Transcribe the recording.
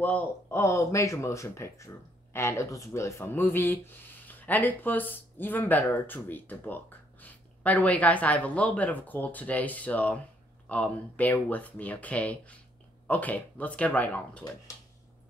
Well, a major motion picture, and it was a really fun movie, and it was even better to read the book. By the way, guys, I have a little bit of a cold today, so bear with me, okay? Okay, let's get right on to it.